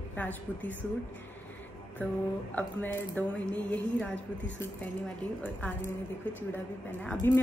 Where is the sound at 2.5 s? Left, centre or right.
Centre.